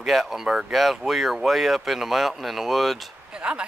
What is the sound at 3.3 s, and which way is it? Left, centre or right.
Speech, centre.